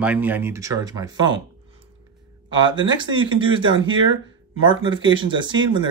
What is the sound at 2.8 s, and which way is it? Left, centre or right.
Speech, centre.